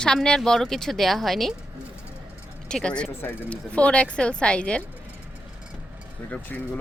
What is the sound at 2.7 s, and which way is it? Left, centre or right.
Speech, centre.